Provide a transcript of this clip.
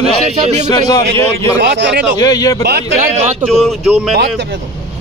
जो मैंने।